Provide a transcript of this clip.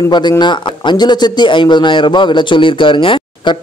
பார்த்தீங்கன்னா 5,50,000 ரூபாய் விலை சொல்லியிருக்காருங்க.